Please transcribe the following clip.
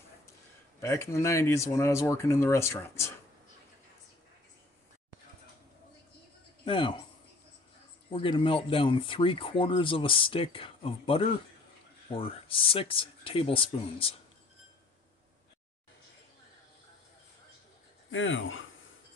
Back in the 90s when I was working in the restaurants. Now, we're going to melt down 3/4 of a stick of butter, or 6 tablespoons. Now,